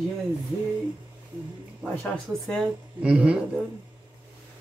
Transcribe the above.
Jèze, Massachusetts, ladan.